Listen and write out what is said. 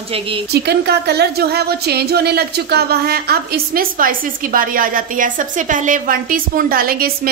पहुंचेगी। चिकन का कलर जो है वो चेंज होने लग चुका हुआ है। अब इसमें स्पाइसेस की बारी आ जाती है। सबसे पहले 1 टीस्पून डालेंगे इसमें।